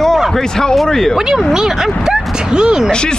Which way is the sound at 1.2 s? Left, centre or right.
Centre.